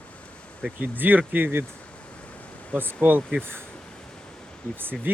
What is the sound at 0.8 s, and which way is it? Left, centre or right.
Speech, right.